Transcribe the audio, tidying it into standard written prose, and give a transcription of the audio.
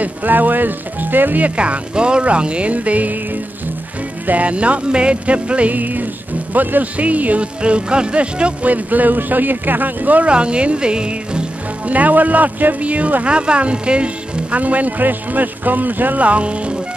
Flowers, still you can't go wrong in these. They're not made to please, but they'll see you through, 'cause they're stuck with glue, so you can't go wrong in these. Now a lot of you have aunties, and when Christmas comes along,